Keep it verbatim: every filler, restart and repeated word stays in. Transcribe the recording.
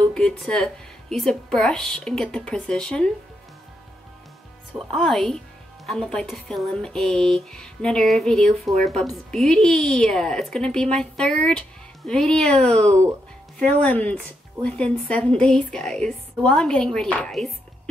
Good to use a brush and get the precision. So I am about to film a another video for Bubzbeauty. It's gonna be my third video filmed within seven days, guys. While I'm getting ready, guys,